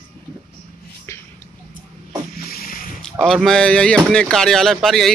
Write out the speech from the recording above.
और मैं यही अपने कार्यालय पर यही।